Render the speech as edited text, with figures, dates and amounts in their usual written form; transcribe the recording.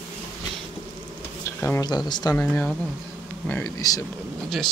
Čekaj, možda da stanem ja odavde. Ne vidi se, gdje.